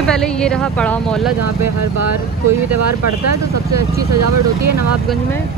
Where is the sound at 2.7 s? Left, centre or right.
Right.